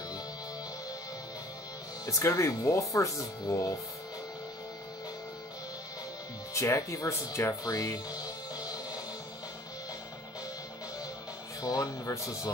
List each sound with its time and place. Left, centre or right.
2.0 s speech: left
6.5 s speech: left
7.6 s speech: left
8.6 s music: left
11.6 s speech: left